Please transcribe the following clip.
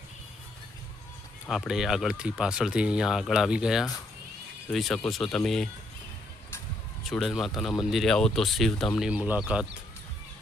આપણે આગળથી પાછળથી અહીંયા આગળ આવી ગયા. જોઈ શકો છો તમે, ચુડેલ માતાના મંદિરે આવો તો શિવધામની મુલાકાત.